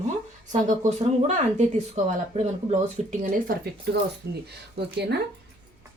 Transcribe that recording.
సంఖ కోసం కూడా అంతే తీసుకోవాలి. అప్పుడే మనకు బ్లౌజ్ ఫిట్టింగ్ అనేది పర్ఫెక్ట్గా వస్తుంది. ఓకేనా?